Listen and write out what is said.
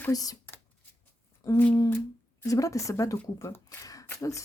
Якось зібрати себе докупи.